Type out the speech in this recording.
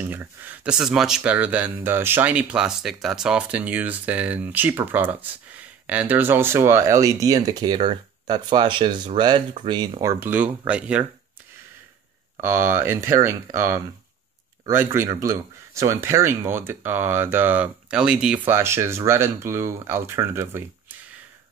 Here. This is much better than the shiny plastic that's often used in cheaper products. And there's also a LED indicator that flashes red, green, or blue right here. In pairing, red, green, or blue. So in pairing mode, the LED flashes red and blue alternatively.